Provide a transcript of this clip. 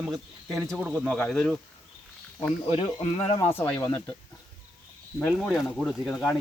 നമുക്ക് തേനീച്ച കൂട് നോക്കാം. ഇതൊരു 1.5 മാസമായി വന്നിട്ട് മേൽമൂടിയാണ് കൂട് വെച്ചിരിക്കുന്നത്.